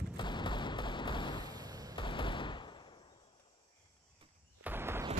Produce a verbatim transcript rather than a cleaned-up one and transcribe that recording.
(no speech)